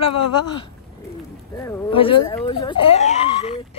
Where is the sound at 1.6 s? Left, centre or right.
Centre.